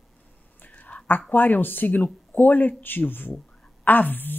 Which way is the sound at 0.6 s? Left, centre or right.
Left.